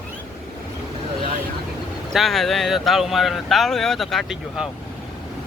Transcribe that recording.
ત્યાં હે તાળું મારે, તાળું હવે તો કાટી ગયું હાવ.